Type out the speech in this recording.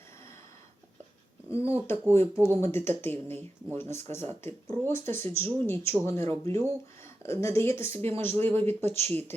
Ну, такий полумедитативний, можна сказати. Просто сиджу, нічого не роблю, не даєте собі можливо відпочити.